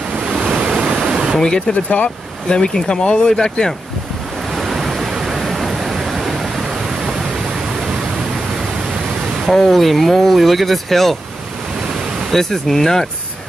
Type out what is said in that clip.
When we get to the top, then we can come all the way back down. Holy moly, look at this hill. This is nuts.